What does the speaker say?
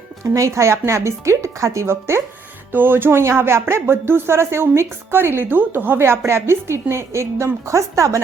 નહીં થાય આપને આ બિસ્કિટ ખાતી વખતે. તો જો અહીંયા હવે આપણે બધું સરસ એવું મિક્સ કરી લીધું. તો હવે આપણે આ બિસ્કિટને એકદમ ખસ્તા.